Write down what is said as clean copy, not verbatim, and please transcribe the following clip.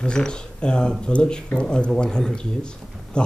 Visit our village for over 100 years. The